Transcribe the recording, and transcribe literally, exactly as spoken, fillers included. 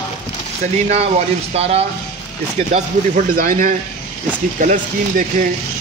Salina volume सतारह, इसके दस ब्यूटीफुल डिज़ाइन हैं। इसकी कलर स्कीम देखें।